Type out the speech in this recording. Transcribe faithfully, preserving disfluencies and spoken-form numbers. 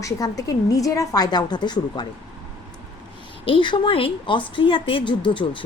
সেখান থেকে নিজেরা ফায়দা ওঠাতে শুরু করে। এই সময়েই অস্ট্রিয়াতে যুদ্ধ চলছিল।